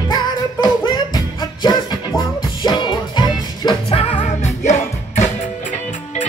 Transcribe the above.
Compatible with. I just want your extra time and your.